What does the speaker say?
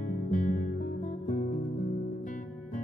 (no speech)